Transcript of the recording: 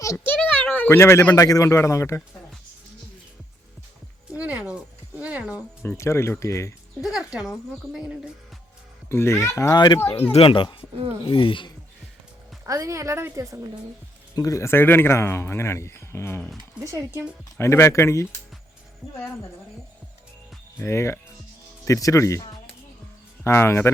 കുഞ്ഞ വലിയപ്പ ഉണ്ടാക്കിയത് കൊണ്ടുപോടാ നോക്കട്ടെ. ഇങ്ങനെയാണോ? ഇങ്ങനെയാണോ? എനിക്കറിയില്ല കുട്ടിയെ. ഇത് കറക്റ്റ് ആണോ? നോക്കുമ്പോ എങ്ങനെയുണ്ട്? ഇല്ലേ, ആ ഒരു ഇത് കണ്ടോ? ഈ അതിന് എല്ലാടെ വ്യത്യാസം കൊണ്ടാണ്. സൈഡ് കാണിക്കണോ? അങ്ങനെ കാണിക്ക്. ഇത് ശരിക്കും അതിന്റെ ബാക്ക് കാണിക്ക്. വേഗം തിരിച്ചിട്ട് പിടിക്ക്. ആ, അങ്ങനെ തന്നെ.